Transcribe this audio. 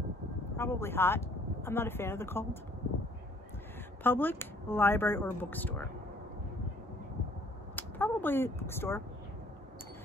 Probably hot. I'm not a fan of the cold. Public library or bookstore? Probably bookstore.